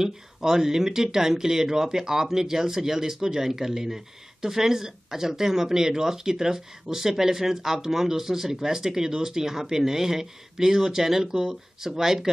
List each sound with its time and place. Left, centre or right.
0.0 s speech: centre